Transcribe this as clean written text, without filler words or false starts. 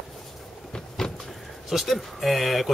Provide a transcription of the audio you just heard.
そして、こ